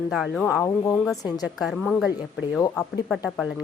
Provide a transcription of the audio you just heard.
இருந்தாலும் அவங்கவுங்க செஞ்ச கர்மங்கள் எப்படியோ அப்படிப்பட்ட பலன்.